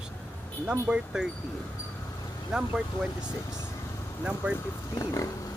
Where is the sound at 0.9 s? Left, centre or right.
Centre.